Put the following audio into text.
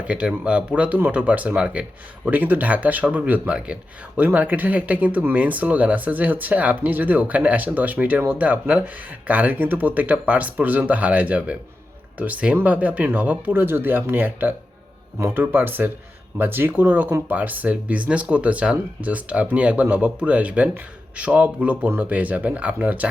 মার্কেটের পুরাতন motor পার্টসের market, ওটা কিন্তু ঢাকার সর্ববৃহৎ মার্কেট। ওই মার্কেটের একটা কিন্তু মেইন স্লোগান আছে যে হচ্ছে আপনি যদি ওখানে আসেন 10 মিনিটের মধ্যে আপনার কারের কিন্তু প্রত্যেকটা পার্টস পর্যন্ত হারায় যাবে। তো সেমভাবে আপনি নবাবপুরে যদি আপনি একটা মোটর পার্টসের বা যে কোনো রকম পার্টসের বিজনেস করতে চান, জাস্ট আপনি একবার নবাবপুরে আসবেন, সবগুলো পণ্য পেয়ে যাবেন। আপনার।